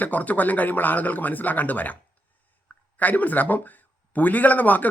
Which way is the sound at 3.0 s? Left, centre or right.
Left.